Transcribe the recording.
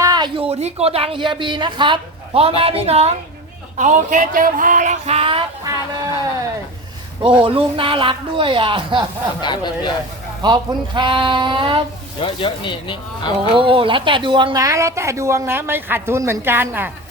อยู่ที่โกดังเฮียบีนะครับพ่อแม่พี่น้อง เอาโอเคเจอพ่อแล้วครับมาเลย โอ้โหลูกน่ารักด้วยอ่ะ ขอบคุณครับ เยอะเยอะนี่นี่ โอ้โหแล้วแต่ดวงนะ แล้วแต่ดวงนะ ไม่ขาดทุนเหมือนกันอ่ะ